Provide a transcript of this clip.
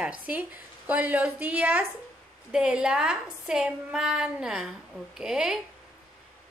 ¿Sí? Con los días de la semana, ¿ok?